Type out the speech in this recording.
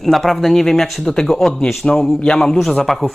Naprawdę nie wiem, jak się do tego odnieść. No, ja mam dużo zapachów.